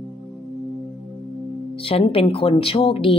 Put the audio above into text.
ฉันเป็นคนโชคดี